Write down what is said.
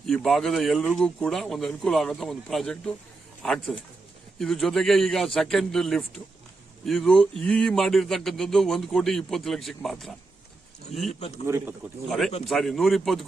ಈ ಭಾಗದ ಎಲ್ರಿಗೂ ಕೂಡ ಒಂದು ಅನುಕೂಲ ಆಗುವಂತ ಒಂದು ಪ್ರಾಜೆಕ್ಟ್ ಆಗ್ತದೆ. ಇದ್ರ ಜೊತೆಗೆ ಈಗ ಸೆಕೆಂಡ್ ಲಿಫ್ಟ್ ಇದು ಈ ಮಾಡಿರ್ತಕ್ಕಂಥದ್ದು 1 ಕೋಟಿ 20 ಲಕ್ಷಕ್ಕೆ ಮಾತ್ರ. ಈ ಅದೇ, ಸಾರಿ, 120.